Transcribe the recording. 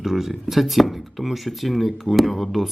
Друзі, це цінник, тому що цінник у нього досить.